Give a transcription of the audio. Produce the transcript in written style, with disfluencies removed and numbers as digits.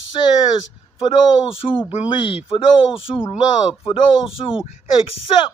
Says for those who believe, for those who love, for those who accept.